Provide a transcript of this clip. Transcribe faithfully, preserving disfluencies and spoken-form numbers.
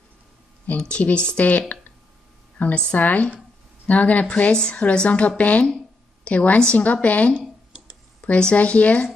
And keep it stay on the side. Now I'm gonna press horizontal bend. Take one single bend, press right here.